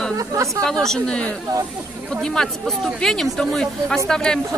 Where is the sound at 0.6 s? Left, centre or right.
Centre.